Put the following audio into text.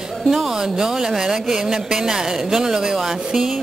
No, yo la verdad que es una pena, yo no lo veo así.